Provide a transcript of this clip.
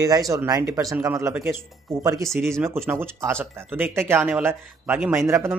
Guys, और 90% का मतलब है कि ऊपर की सीरीज में कुछ ना कुछ आ सकता है। तो देखते हैं क्या आने वाला है। बाकी महिंद्रा पे तो।